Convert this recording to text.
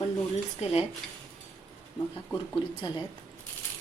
पण नूडल्स केले आहेत, मग हा कुरकुरीत झाले आहेत.